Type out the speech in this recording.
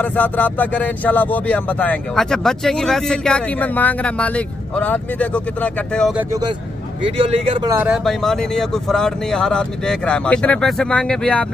साथ राब्ता करें, इंशाल्लाह वो भी हम बताएंगे। अच्छा, बच्चे की वैसे क्या कीमत मांग रहा है मालिक? और आदमी देखो कितना इकट्ठे हो गए, क्योंकि वीडियो लीगर बना रहे हैं, बेईमानी नहीं है, कोई फ्रॉड नहीं है, हर आदमी देख रहा है। कितने पैसे मांगे भैया आपने?